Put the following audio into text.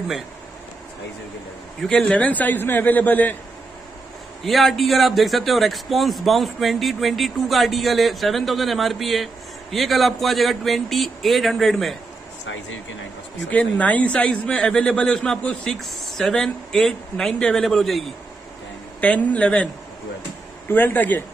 में। UK 11 size में available है। ये आर्टिकल आप देख सकते हो, रेस्पॉन्स बाउंस 2022 का आर्टिकल है, 7000 MRP है। ये कल आपको आ जाएगा 2800 में। Size UK 9 size में अवेलेबल है। उसमें आपको 6, 7, 8, 9 भी अवेलेबल हो जाएगी, 10, 11, 12 तक है।